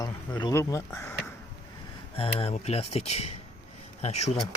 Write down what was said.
Böyle olur mu lan? Ha, bu plastik. Ha, şuradan.